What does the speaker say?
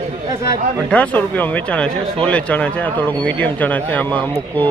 1800 રૂપિયામાં વેચાણા છે. સોલે ચણા છે. આ થોડુંક મીડિયમ ચણા છે. આમાં અમુક.